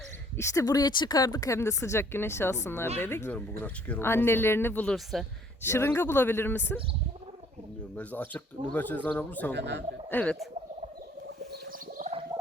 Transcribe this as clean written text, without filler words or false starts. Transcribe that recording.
İşte buraya çıkardık, hem de sıcak güneş alsınlar dedik. Bilmiyorum, bugün açık yer olmaz. Annelerini bulursa. Şırınga bulabilir misin? Bilmiyorum. Açık nöbetçi eczane bulursan. Evet.